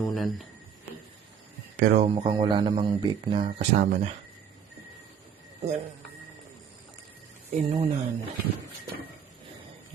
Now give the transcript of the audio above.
Inunan. Pero mukhang wala namang biik na kasama na. Yan. Inunan.